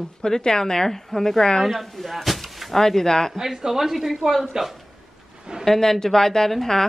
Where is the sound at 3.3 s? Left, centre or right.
Centre.